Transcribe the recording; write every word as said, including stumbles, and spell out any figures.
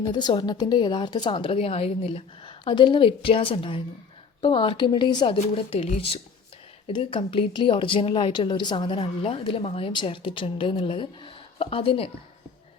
സ്വർണത്തിന്റെ യഥാർത്ഥ സാന്ദ്രതയായിരുന്നില്ല, അതിൽ നിന്ന് വ്യത്യാസം ഉണ്ടായിരുന്നു. അപ്പം ആർക്കിമിഡീസ് അതിലൂടെ തെളിയിച്ചു, ഇത് കംപ്ലീറ്റ്ലി ഒറിജിനൽ ആയിട്ടുള്ള ഒരു സാധനമല്ല, ഇതിൽ മായം ചേർത്തിട്ടുണ്ട് എന്നുള്ളത്. അപ്പോൾ അതിന്.